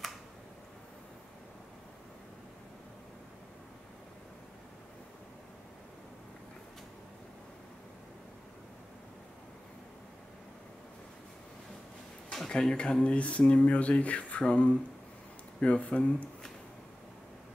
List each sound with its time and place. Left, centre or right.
12.3 s speech: centre